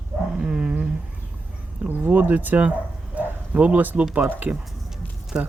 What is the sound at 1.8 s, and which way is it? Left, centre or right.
Speech, right.